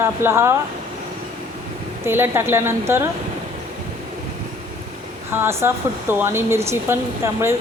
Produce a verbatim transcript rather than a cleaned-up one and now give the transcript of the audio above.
आपला हा तेलात टाकल्यानंतर हा असा फुटतो आणि मिरची पण त्यामुळे.